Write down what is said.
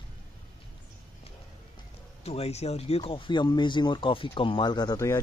तो गाइस यार ये काफ़ी अमेजिंग और काफ़ी कमाल का था। तो यार।